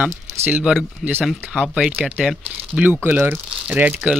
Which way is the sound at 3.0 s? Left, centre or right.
Right.